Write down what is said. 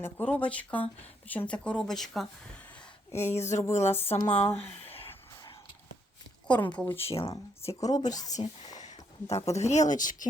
Коробочка, причому ця коробочка я її зробила сама, корм получила в цій коробочці. Так от грілочки.